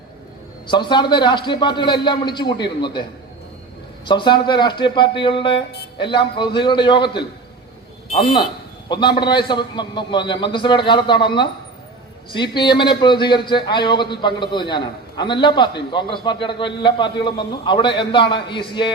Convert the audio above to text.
സംസ്ഥാനത്തെ രാഷ്ട്രീയ പാർട്ടികളെല്ലാം വിളിച്ചു കൂട്ടിയിരുന്നു അദ്ദേഹം. സംസ്ഥാനത്തെ രാഷ്ട്രീയ പാർട്ടികളുടെ എല്ലാം പ്രതിനിധികളുടെ യോഗത്തിൽ അന്ന് ഒന്നാം പിണറായി മന്ത്രിസഭയുടെ കാലത്താണ് അന്ന് CPIM-നെ പ്രതിനിധീകരിച്ച് ആ യോഗത്തിൽ പങ്കെടുത്തത് ഞാനാണ്. അന്ന് എല്ലാ പാർട്ടിയും, കോൺഗ്രസ് പാർട്ടി അടക്കം എല്ലാ പാർട്ടികളും വന്നു. അവിടെ എന്താണ് ഈ CAA.